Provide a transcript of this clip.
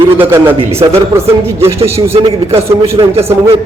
विरोधकांना दिले. सदर प्रसंगी ज्येष्ठ शिवसैनिक विकास सोमेश्वर यांच्या समवेत.